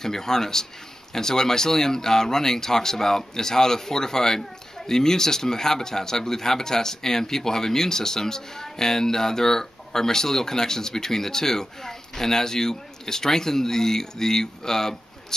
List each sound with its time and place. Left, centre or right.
0.0 s speech: centre